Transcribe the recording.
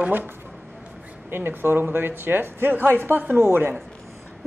Indiki soragymyza geçýäs. Siz haýsy paslyny gowy görýäňiz?